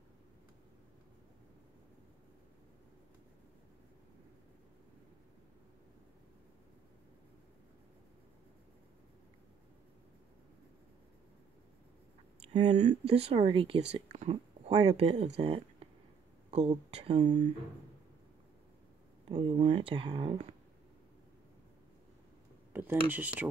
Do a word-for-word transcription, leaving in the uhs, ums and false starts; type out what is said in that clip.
And this already gives it quite a bit of that gold tone that we want it to have. But then just to